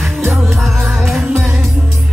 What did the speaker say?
Don't lie to me.